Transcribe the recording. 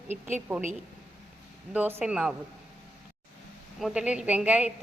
இட்லி பொடி, தோசை மாவு. முதலில் வெங்காயத்தை.